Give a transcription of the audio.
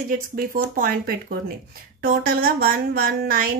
Digits before point పెట్టుకోండి. టోటల్గా 119.